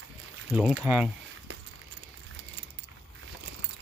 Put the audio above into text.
หลงทาง